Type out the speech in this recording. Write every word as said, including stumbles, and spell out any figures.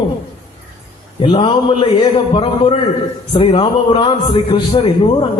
எல்லாம் வல்ல ஏக பரம்பொருள் ஸ்ரீ ராமபிரான், ஸ்ரீ கிருஷ்ணர் எல்லோரும்.